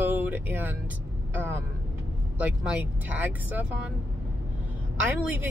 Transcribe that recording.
And like my tag stuff on. I'm leaving.